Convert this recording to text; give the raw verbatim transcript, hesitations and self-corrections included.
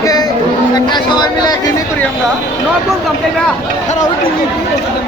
একটা সবাই মিলে একদিনই করি আমরা।